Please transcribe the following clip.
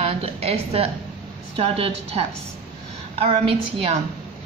And its standard types. Aramid yarn.